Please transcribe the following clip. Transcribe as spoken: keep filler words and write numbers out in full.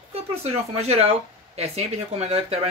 Porque o professor, de uma forma geral, é sempre recomendado que trabalhe.